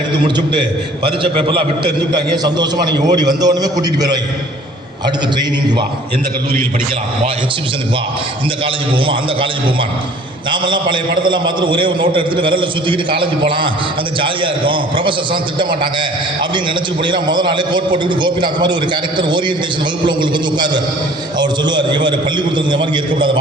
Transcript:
எடுத்து முடிச்சுவிட்டு பரீட்சை பேப்பர்லாம் விட்டு எறிஞ்சுவிட்டாங்க. சந்தோஷமாக நீங்கள் ஓடி வந்த உடனே கூட்டிகிட்டு போயிடுவாங்க. அடுத்து ட்ரைனிங்க்கு வா, எந்த கல்லூரியில் படிக்கலாம் வா, எக்ஸிபிஷனுக்கு வா, இந்த காலேஜ் போவோமா அந்த காலேஜ் போவோமா. நாமெல்லாம் பழைய படத்தெல்லாம் பார்த்துட்டு ஒரே ஒரு நோட்டை எடுத்துகிட்டு விரலில் சுற்றிக்கிட்டு காலேஜ் போகலாம், அங்கே ஜாலியாக இருக்கும், ப்ரொஃபஸர்ஸ்லாம் திட்ட மாட்டாங்க அப்படின்னு நினச்சிட்டு போனீங்கன்னா முதல் நாளே கோட் போட்டுக்கிட்டு கோபிநாத் மாதிரி ஒரு கேரக்டர் ஓரியன்டேஷன் வகுப்பில் உங்களுக்கு வந்து உட்காருவார். அவர் சொல்லுவார், இவர் பள்ளிக்கூடத்தில் இந்த மாதிரி இருக்கக்கூடாது.